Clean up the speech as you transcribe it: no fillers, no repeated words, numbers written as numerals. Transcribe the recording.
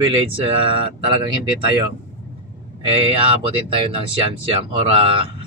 Village, talagang hindi tayo eh aabutin tayo ng siyam-siyam or